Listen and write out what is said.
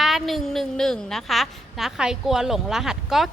111 นะคะนะใครกลัวหลงรหัสก็